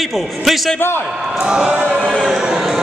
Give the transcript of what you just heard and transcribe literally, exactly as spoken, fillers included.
People, please say bye.